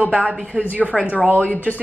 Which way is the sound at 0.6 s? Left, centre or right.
Right.